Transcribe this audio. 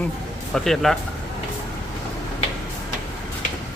ประเทศละ